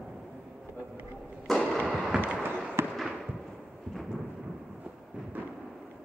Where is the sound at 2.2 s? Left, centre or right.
Right.